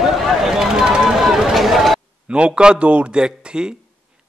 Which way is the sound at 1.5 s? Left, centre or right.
Centre.